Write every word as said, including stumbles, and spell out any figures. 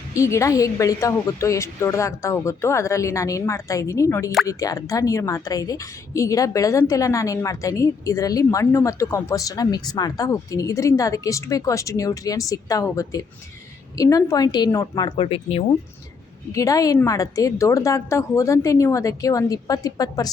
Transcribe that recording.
ಈ ಗಿಡ ಹೇಗೆ ಬೆಳೀತಾ ಹೋಗುತ್ತೋ, ಎಷ್ಟು ದೊಡ್ಡದಾಗ್ತಾ ಹೋಗುತ್ತೋ ಅದರಲ್ಲಿ ನಾನು ಏನು ಮಾಡ್ತಾ ಇದ್ದೀನಿ ನೋಡಿ, ಈ ರೀತಿ ಅರ್ಧ ನೀರು ಮಾತ್ರ ಇದೆ. ಈ ಗಿಡ ಬೆಳೆದಂತೆಲ್ಲ ನಾನು ಏನು ಮಾಡ್ತಾಯಿದ್ದೀನಿ, ಇದರಲ್ಲಿ ಮಣ್ಣು ಮತ್ತು ಕಾಂಪೋಸ್ಟನ್ನು ಮಿಕ್ಸ್ ಮಾಡ್ತಾ ಹೋಗ್ತೀನಿ. ಇದರಿಂದ ಅದಕ್ಕೆ ಎಷ್ಟು ಬೇಕೋ ಅಷ್ಟು ನ್ಯೂಟ್ರಿಯೆಂಟ್ಸ್ ಸಿಗ್ತಾ ಹೋಗುತ್ತೆ. ಇನ್ನೊಂದು ಪಾಯಿಂಟ್ ಏನು ನೋಟ್ ಮಾಡ್ಕೊಳ್ಬೇಕು ನೀವು, ಗಿಡ ಏನು ಮಾಡುತ್ತೆ, ದೊಡ್ಡದಾಗ್ತಾ ಹೋದಂತೆ ನೀವು ಅದಕ್ಕೆ ಒಂದು ಇಪ್ಪತ್ತು ಇಪ್ಪತ್ತು ಪರ್ಸೆಂಟ್.